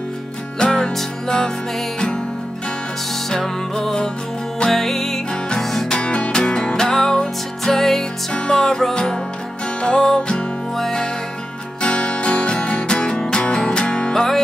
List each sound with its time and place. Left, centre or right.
0.6 s music: left
3.3 s music: centre
5.9 s music: left; by 8.1 s centre
8.3 s music: left